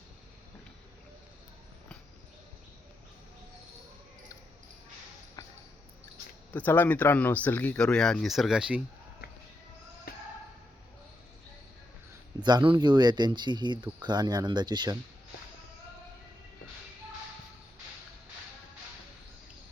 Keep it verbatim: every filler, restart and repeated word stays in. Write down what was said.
तर चला मित्रांनो, सलगी करूया निसर्गाशी, जाणून घेऊया त्यांची ही दुःख आणि आनंदाचे क्षण.